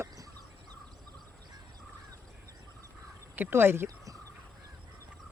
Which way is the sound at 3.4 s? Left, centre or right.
Right.